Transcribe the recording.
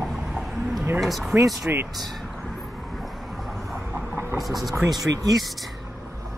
Here is Queen Street. Of course, this is Queen Street East.